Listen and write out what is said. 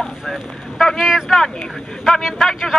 To nie jest dla nich. Pamiętajcie, że